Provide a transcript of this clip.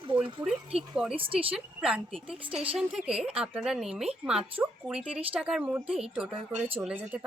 বোলপুরের ঠিক পরের স্টেশন প্রান্তিক। স্টেশন থেকে আপনারা নেমে মাত্র 20-30 টাকার মধ্যেই টোটোয় করে চলে যেতে।